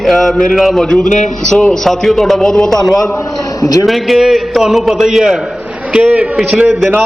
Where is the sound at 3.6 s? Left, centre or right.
Left.